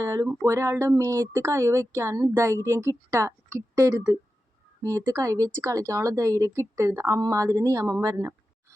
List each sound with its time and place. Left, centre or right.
0.0 s speech: right